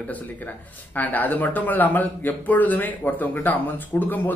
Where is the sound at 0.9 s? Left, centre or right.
Left.